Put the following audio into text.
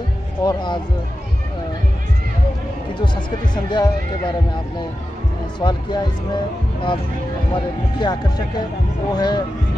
और आज की जो सांस्कृतिक संध्या के बारे में आपने सवाल किया, इसमें आज हमारे मुख्य आकर्षक है वो है।